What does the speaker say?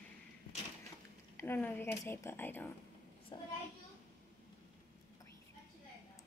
I don't know if you guys hate, but I don't. So.